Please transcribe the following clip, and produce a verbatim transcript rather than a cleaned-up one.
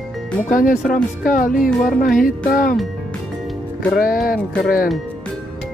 Mukanya seram sekali, warna hitam. Keren, keren.